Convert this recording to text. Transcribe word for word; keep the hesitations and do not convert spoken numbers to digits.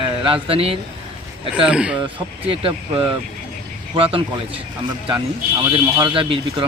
রাজধানীর একটা আহ, সবচেয়ে একটা আহ, পুরাতন কলেজ আমরা জানি, আমাদের মহারাজা বীর বিক্রম।